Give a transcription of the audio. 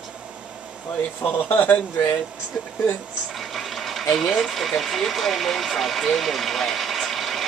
2400. And yes, the computer remains are dim and wet.